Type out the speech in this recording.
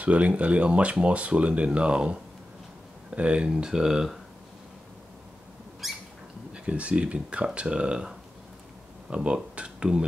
Swelling earlier, much more swollen than now, and you can see it's been cut about 2